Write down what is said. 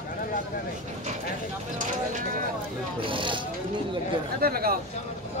ادھر لگاؤ۔